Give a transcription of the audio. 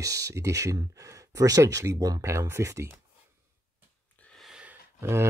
Edition for essentially £1.50.